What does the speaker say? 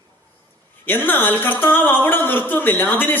എന്നാൽ കർത്താവ് അവിടെ നിർത്തുന്നില്ല. അതിന്.